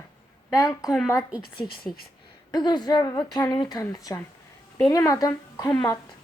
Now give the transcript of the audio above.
Ben Combat XXX. Bugün sizlerle beraber kendimi tanıtacağım. Benim adım Combat.